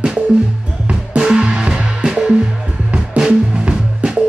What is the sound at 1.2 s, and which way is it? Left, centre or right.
Music, centre.